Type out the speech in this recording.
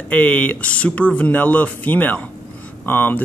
A super vanilla female.